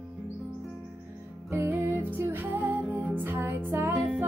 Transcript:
If to heaven's heights I